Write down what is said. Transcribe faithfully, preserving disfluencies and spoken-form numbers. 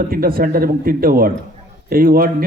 তিনটা সেন্টার এবং তিনটে ওয়ার্ড, এই ওয়ার্ড নিয়ে।